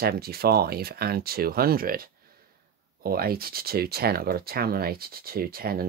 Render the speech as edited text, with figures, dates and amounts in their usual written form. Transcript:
75 and 200, or 80 to 210. I've got a Tamron 80 to 210 and